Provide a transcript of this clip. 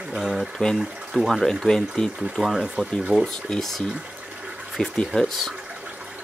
220 to 240 volts AC, 50 hertz.